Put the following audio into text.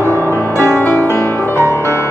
(no speech)